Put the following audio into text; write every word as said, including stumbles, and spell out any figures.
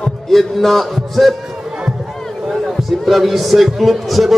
jedna Třeb. Připraví se klub Třeboň.